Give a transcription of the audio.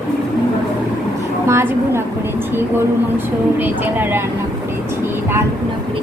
মাছ ভুনা করেছি, গরুর মাংস রেজালা রান্না করেছি, ডাল ভুনা করেছি।